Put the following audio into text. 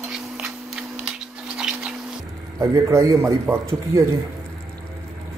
अब ये कढ़ाई हमारी पक चुकी है जी।